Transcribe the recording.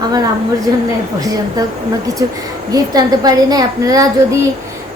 আমার আম্মুর জন্য এ পর্যন্ত কোনো কিছু গিফট আনতে পারি নাই। আপনারা যদি